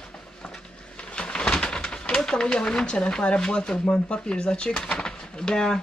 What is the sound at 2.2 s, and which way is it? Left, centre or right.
Speech, left.